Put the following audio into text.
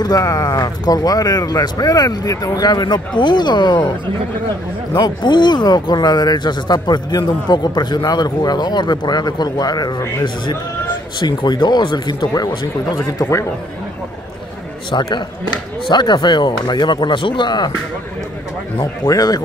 Zurda, Coldwater la espera, el Diego Gabe no pudo. No pudo con la derecha, se está poniendo un poco presionado el jugador de por allá de Coldwater, Mississippi. 5-2 del quinto juego, 5-2 del quinto juego. Saca, saca feo, la lleva con la zurda. No puede.